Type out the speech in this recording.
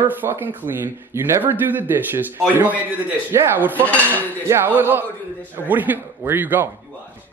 Fucking clean. You never do the dishes. Oh, you want me to do the dishes? Yeah, I would fucking. Do the dishes. Yeah, I would. I'll go do the dishes. What are you? Where are you going? You watch.